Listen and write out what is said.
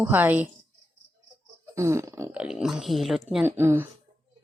Buhay. Ang galing manghilot niyan.